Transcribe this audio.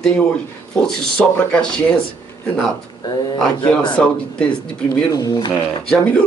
Tem hoje, fosse só para Caxiense, Renato, aqui é uma saúde de primeiro mundo. Já melhorou.